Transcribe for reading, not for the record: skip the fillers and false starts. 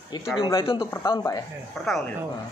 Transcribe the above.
Itu jumlah itu untuk per tahun, Pak ya? Per tahun itu.